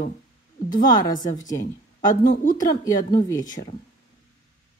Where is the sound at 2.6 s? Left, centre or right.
Centre.